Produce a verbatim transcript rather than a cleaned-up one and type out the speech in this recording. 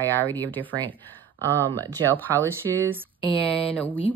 Variety of different um, gel polishes, and we